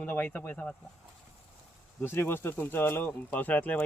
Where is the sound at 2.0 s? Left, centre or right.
Left.